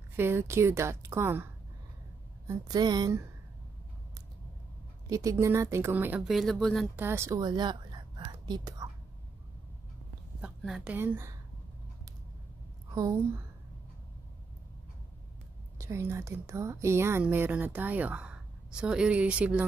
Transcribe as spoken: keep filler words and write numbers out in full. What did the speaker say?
Phil Q dot com. And then, titignan natin kung may available ng task o wala. Wala pa. Dito. Back natin. Home. Try natin to. Ayan, meron na tayo. So, i-receive lang.